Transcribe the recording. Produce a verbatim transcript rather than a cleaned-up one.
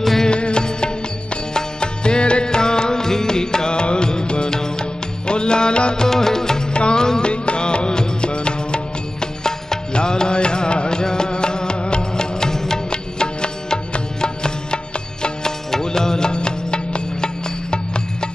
के तेरे कांधी कावड़ बनाओ, ओ लाला तो है कांधी कावड़ बनाओ, लाला आजा ओ लाला।